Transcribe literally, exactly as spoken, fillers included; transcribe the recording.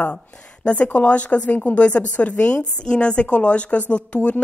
Nas ecológicas vem com dois absorventes e nas ecológicas noturnas